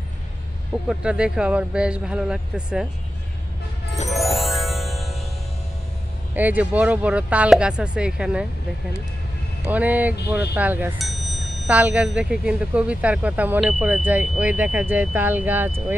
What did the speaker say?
পুকুরটা দেখে আমার বেশ ভালো লাগতেছে। এই যে বড় বড় তাল গাছ আছে এখানে, দেখেন অনেক বড় তাল গাছ। তাল গাছ দেখে কিন্তু কবিতার কথা মনে পড়ে যায়। ওই দেখা যায় তাল গাছ, ওই।